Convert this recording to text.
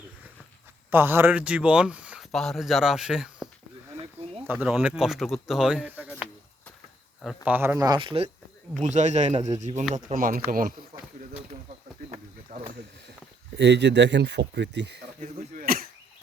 পাহাড়ের জীবন, পাহাড়ে যারা আসে তাদের অনেক কষ্ট করতে হয়, আর পাহাড়ে না আসলে বোঝাই যায় না যে জীবনযাত্রার মান কেমন। এই যে দেখেন প্রকৃতি।